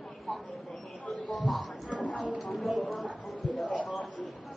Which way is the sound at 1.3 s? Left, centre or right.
Centre.